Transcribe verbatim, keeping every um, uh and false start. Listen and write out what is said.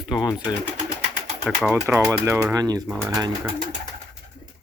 Потогон — це як така отрава для організму легенька.